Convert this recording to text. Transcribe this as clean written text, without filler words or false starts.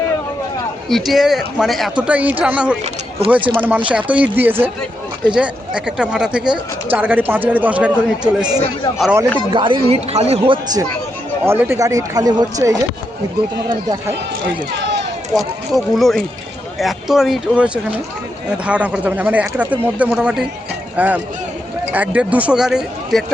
ইটে মানে এতটা ইট আনা হয়েছে, মানে মানুষ এত ইট দিয়েছে, এই যে এক একটা ভাটা থেকে 4 গাড়ি, 5 গাড়ি, 10 গাড়ি করে ইট চলে এসেছে। আর অলরেডি গাড়ির ইট খালি হচ্ছে, অলরেডি গাড়ি ইট খালি হচ্ছে। এই যে ইটগুলো তোমাদের আমি দেখাই, এই যে কতগুলো ইট, এত ইট রয়েছে এখানে, মানে ধারণা করা যাবে না। মানে এক রাতের মধ্যে মোটামুটি 150-200 গাড়ি ট্রেক্টর।